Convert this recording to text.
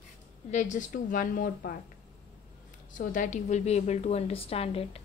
Let's just do one more part so that you will be able to understand it.